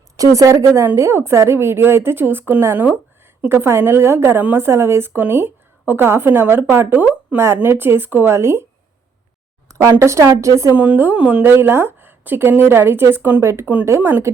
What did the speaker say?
చూశారు కదండి, ఒకసారి వీడియో అయితే చూసుకున్నాను. ఇంకా ఫైనల్గా గరం మసాలా వేసుకొని ఒక half an hour పాటు మ్యారినేట్ చేసుకోవాలి. వంట స్టార్ట్ చేసే ముందే ఇలా చికెన్ని రెడీ చేసుకొని పెట్టుకుంటే మనకి.